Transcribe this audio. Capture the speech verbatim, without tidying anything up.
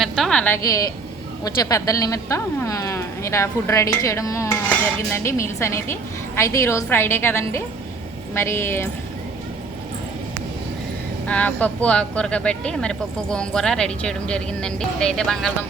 నిమిత్తం అలాగే వచ్చే పెద్దల నిమిత్తం ఇలా ఫుడ్ రెడీ చేయడము జరిగిందండి, మీల్స్ అనేది. అయితే ఈరోజు ఫ్రైడే కదండి, మరి పప్పు ఆకుకూర కాబట్టి మరి పప్పు గోంగూర రెడీ చేయడం జరిగిందండి. ఇదైతే బంగాళదుంప.